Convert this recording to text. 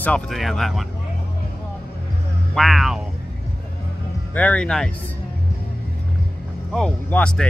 Yourself at the end of that one. Wow. Very nice. Oh, we lost Dave.